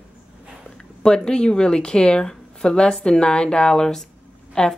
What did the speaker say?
But do you really care? For less than $9 after